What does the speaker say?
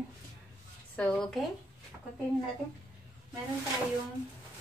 So, okay. Continue natin. Meron tayong